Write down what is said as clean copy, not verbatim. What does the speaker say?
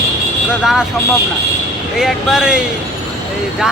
ওটা জানা সম্ভব না। এই একবার এই এই।